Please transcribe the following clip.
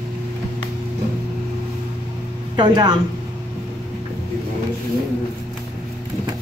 Going down.